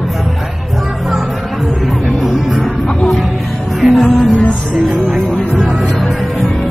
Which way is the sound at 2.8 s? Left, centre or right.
Left.